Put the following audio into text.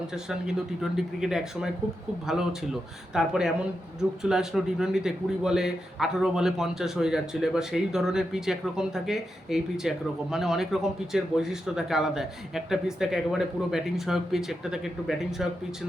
50 run কিন্তু টি-20 ক্রিকেটে একসময় খুব খুব ভালো ছিল। তারপরে এমন যুগ চলে আসলো টি-20তে 20 বলে 18 বলে 50 হয়ে যাচ্ছিলো। এবার সেই ধরনের পিচ একরকম থাকে, এই পিচ একরকম, মানে অনেক রকম পিচের বৈশিষ্ট্য থাকে আলাদা। একটা পিচ থাকে একেবারে পুরো ব্যাটিং সহায়ক পিচ, একটা থাকে একটু ব্যাটিং সহায়ক পিচ।